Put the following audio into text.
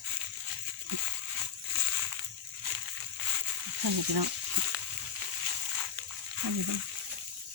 ท่านพี่น้อง ท่านพี่น้อง